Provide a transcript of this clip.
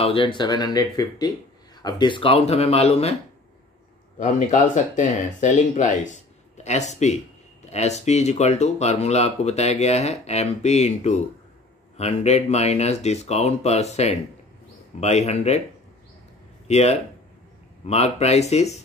1750। अब डिस्काउंट हमें मालूम है तो हम निकाल सकते हैं selling price SP। SP is equal to, formula आपको बताया गया है, MP into 100 minus discount percent by 100। Here mark price is।